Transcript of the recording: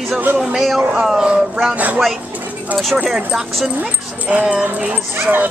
He's a little male, brown and white, short-haired dachshund mix, and he's